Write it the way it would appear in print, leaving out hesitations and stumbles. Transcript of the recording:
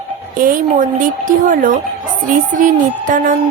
এই মন্দিরটি হলো শ্রী শ্রী নিত্যানন্দ।